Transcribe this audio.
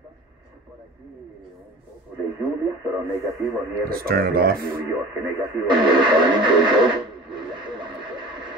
Por aquí un poco de lluvia, pero negativo nieve. Let's turn it off. New York, negativo nieve, solamente un poco de lluvia.